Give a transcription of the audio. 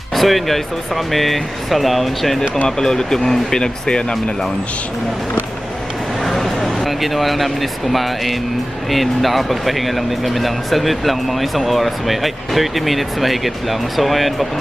So yun guys, tapos na kami sa lounge and ito nga pala ulit yung pinagstayan namin na lounge. Ang ginawa lang namin is kumain and nakapagpahinga lang din kami ng saglit lang, mga isang oras may, ay, 30 minutes mahigit lang. So ngayon, papunta